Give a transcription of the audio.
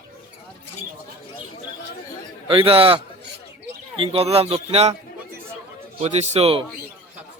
ওইদা king কত দাম দক্ষিণা? 2500।